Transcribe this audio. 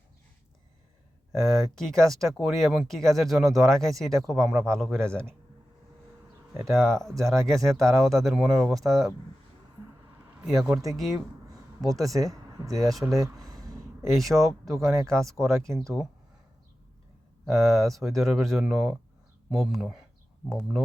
কি কাজটা করি এবং কি কাজের জন্য ধরা খাইছি এটা খুব আমরা ভালো করে জানি। এটা যারা গেছে তারাও তাদের মনের অবস্থা ইয়া করতে গিয়ে বলতেছে যে আসলে এইসব দোকানে কাজ করা কিন্তু সৌদি আরবের জন্য মমনু। মমনু।